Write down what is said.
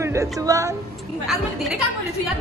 आज मैले धेरै काम गरेको छु यार।